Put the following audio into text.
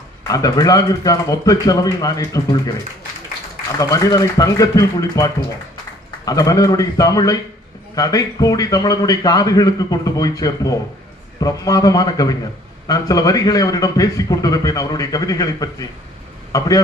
அந்த விழாவிற்கான மொத்த செலவை நான் ஏற்றுக்கொள்கிறேன். அந்த மனிதனை தங்கத்தில் குளிப்பாட்டுவோம். அந்த மனிதனுடைய தமிழை கடைக்கோடி தமிழனுடைய காதுகளுக்கு கொண்டு போய் சேர்ப்போம். பிரமாதமான கவிஞர். நான் சில வரிகளை அவரிடம் பேசிக் கொண்டிருப்பேன் அவருடைய கவிதைகளை பற்றி. அப்படியே.